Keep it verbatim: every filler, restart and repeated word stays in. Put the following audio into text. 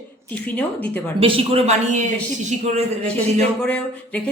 টিফিনেও দিতে পারবেন। বেশি করে বানিয়ে শিশি করে রেখে দিলেও করেও রেখে।